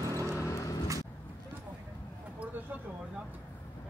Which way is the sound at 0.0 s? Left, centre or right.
Right.